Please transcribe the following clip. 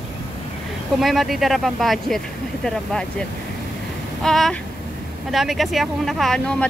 Kung may matitira pang budget, matitira budget. Madami kasi akong nakaano,